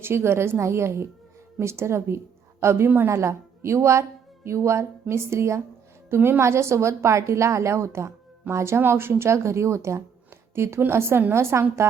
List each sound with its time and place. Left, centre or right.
0.0 s a woman's voice: right
3.1 s a woman's voice: right
6.1 s a woman's voice: right
6.4 s a woman's voice: right